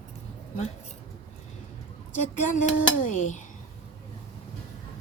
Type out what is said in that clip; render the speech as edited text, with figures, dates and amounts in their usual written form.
มา จัดการเลย